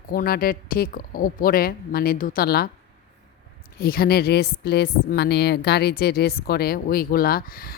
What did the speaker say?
কোনাডের ঠিক ওপরে, মানে দোতলা। এখানে রেস প্লেস, মানে গাড়ি যে রেস করে ওইগুলা।